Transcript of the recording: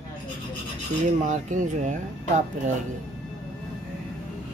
तो ये मार्किंग जो है टॉप पे रहेगी।